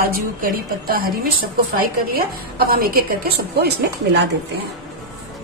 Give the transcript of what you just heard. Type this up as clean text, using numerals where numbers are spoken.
काजू, करी पत्ता, हरी मिर्च सबको फ्राई कर लिया। अब हम एक एक करके सबको इसमें मिला देते हैं।